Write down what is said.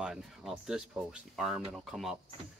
Off this post, an arm that'll come up.